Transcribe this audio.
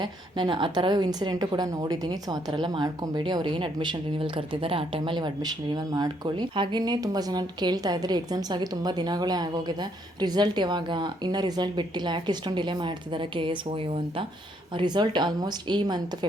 ನಾನು ಆ ಥರ ಇನ್ಸಿಡೆಂಟು ಕೂಡ ನೋಡಿದ್ದೀನಿ. ಸೊ ಆ ಥರ ಎಲ್ಲ ಮಾಡ್ಕೊಬೇಡಿ. ಅವ್ರು ಏನು ಅಡ್ಮಿಷನ್ ರಿನ್ಯೂವಲ್ ಕರೆದಿದ್ದಾರೆ, ಆ ಟೈಮಲ್ಲಿ ನೀವು ಅಡ್ಮಿಷನ್ ರಿನ್ಯೂವಲ್ ಮಾಡ್ಕೊಳ್ಳಿ. ಹಾಗೆಯೇ ತುಂಬ ಜನ ಕೇಳ್ತಾ ಇದ್ದಾರೆ, ಎಕ್ಸಾಮ್ಸ್ ಆಗಿ ತುಂಬ ದಿನಗಳೇ ಆಗೋಗಿದೆ, ರಿಸಲ್ಟ್ ಯಾವಾಗ, ಇನ್ನೂ ರಿಸಲ್ಟ್ ಬಿಟ್ಟಿಲ್ಲ, ಯಾಕೆ ಇಷ್ಟೊಂದು ಡಿಲೇ ಮಾಡ್ತಿದ್ದಾರೆ KSOU ಅಂತ. ರಿಸಲ್ಟ್ ಆಲ್ಮೋಸ್ಟ್ ಈ ಮಂತ್.